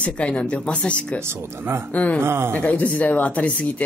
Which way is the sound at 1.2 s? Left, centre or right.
Right.